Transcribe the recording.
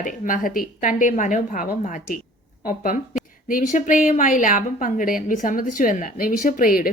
മഹദി തന്റെ മനോഭാവം മാറ്റി. ഒപ്പം നിമിഷപ്രിയയുമായി ലാഭം പങ്കിടാൻ വിസമ്മതിച്ചുവെന്ന് നിമിഷപ്രിയയുടെ